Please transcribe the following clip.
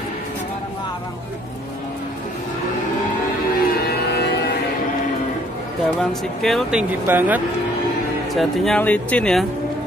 Dawan sikil tinggi banget, jadinya licin ya.